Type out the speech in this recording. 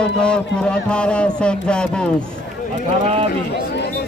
Nawalpur 18, Syangja 20। 18-20।